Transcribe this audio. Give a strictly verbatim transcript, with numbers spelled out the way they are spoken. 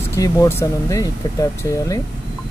Keyboards అని ఉంది, ఇక్కడ ట్యాప్ చేయాలి.